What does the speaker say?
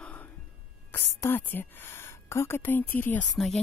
Кстати, как это интересно. Я